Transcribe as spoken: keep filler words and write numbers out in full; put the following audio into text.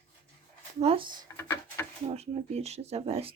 Вас можна більше завести.